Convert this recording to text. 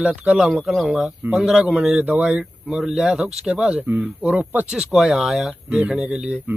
कल आऊंगा, कल आऊंगा। 15 को मैंने ये दवाई मर लिया था उसके पास, और वो 25 को यहाँ आया देखने के लिए।